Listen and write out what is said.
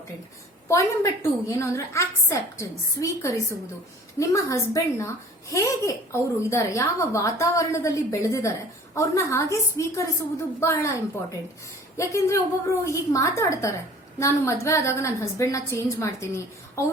Point number 2 ಏನು ಅಂದ್ರೆ acceptance, ಸ್ವೀಕರಿಸುವುದು. ನಿಮ್ಮ ಹಸ್ಬೆಂಡ್ ನ ಹೇಗೆ ಅವರು ಇದ್ದಾರೆ, ಯಾವ ವಾತಾವರಣದಲ್ಲಿ ಬೆಳೆದಿದ್ದಾರೆ, ಅವ್ರನ್ನ ಹಾಗೆ ಸ್ವೀಕರಿಸುವುದು ಬಹಳ ಇಂಪಾರ್ಟೆಂಟ್. ಯಾಕೆಂದ್ರೆ ಒಬ್ಬೊಬ್ರು ಹೀಗೆ ಮಾತಾಡ್ತಾರೆ, ನಾನು ಮದ್ವೆ ಆದಾಗ ನನ್ನ ಹಸ್ಬೆಂಡ್ ನ ಚೇಂಜ್ ಮಾಡ್ತೀನಿ.